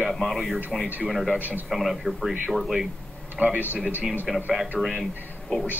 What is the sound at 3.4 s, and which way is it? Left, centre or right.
Speech, right.